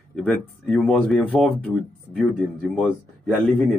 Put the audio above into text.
But you must be involved with buildings. You are living in.